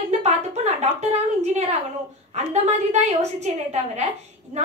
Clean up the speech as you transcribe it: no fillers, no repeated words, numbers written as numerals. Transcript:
இருந்து பார்த்தப்போ நான் டாக்டர் ஆகணும், இன்ஜினியர் ஆகணும் அந்த மாதிரி தான் யோசிச்சேனே தவிர.